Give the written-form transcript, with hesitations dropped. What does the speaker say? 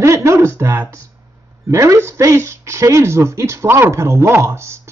Didn't notice that. Mary's face changes with each flower petal lost.